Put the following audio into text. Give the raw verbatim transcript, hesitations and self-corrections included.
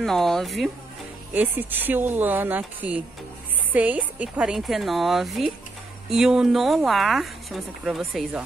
Nove. Esse Tiulana aqui, seis e quarenta e nove. E o Nolar, deixa eu mostrar aqui pra vocês, ó.